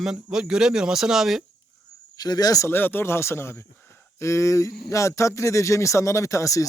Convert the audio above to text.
Ben göremiyorum Hasan abi. Şöyle bir el salla. Evet, orada Hasan abi. Yani takdir edeceğim insanlardan bir tanesi.